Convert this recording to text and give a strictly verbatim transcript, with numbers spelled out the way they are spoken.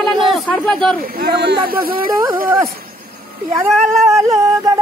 కడుపులో జోరు ఉండద్దు చూడు. ఎదవల్ల వాళ్ళు.